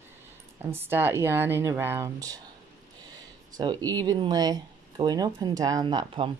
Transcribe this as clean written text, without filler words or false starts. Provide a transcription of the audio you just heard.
and start yarning around. So evenly going up and down that pom.